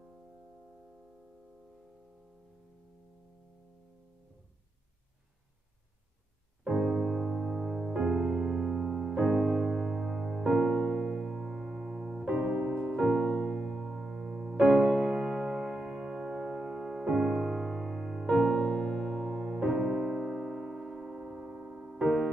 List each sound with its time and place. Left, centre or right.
6.6 s music: centre
10.5 s piano: centre
12.3 s piano: right
13.0 s music: centre
14.6 s music: centre
19.6 s music: centre
20.3 s keyboard: centre